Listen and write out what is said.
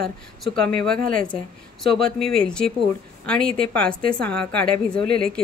सुकामेवा घालायचा आहे. सोबत मी वेलची पूड आणि इथे 5 ते 6 काड्या भिजवलेले.